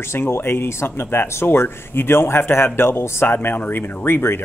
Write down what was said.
single 80, something of that sort. You don't have to have double side mount or even a rebreather.